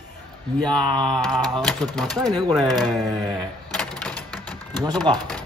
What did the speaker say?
いやー、ちょっと待ったいね、これ。行きましょうか。